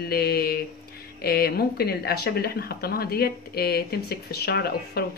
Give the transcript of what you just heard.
ممكن الأعشاب اللي إحنا حطيناها ديت تمسك في الشعر أو في فروه.